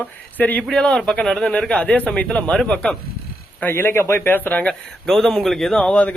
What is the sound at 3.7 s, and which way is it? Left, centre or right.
Speech, left.